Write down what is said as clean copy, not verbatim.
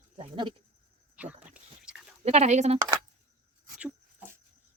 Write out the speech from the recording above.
যাই না ওদিক। কাটা হয়ে গেছে না? চুপ।